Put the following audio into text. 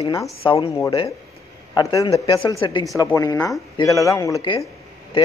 பார்த்தீங்கன்னா sound mode. அடுத்தது இந்த ஸ்பெஷல் செட்டிங்ஸில் போனீங்கன்னா இதில் தான் உங்களுக்கு.